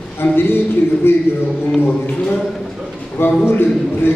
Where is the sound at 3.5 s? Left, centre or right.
Left.